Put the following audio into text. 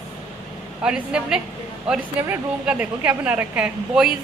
और इसने अपने रूम का देखो क्या बना रखा है, बॉयज।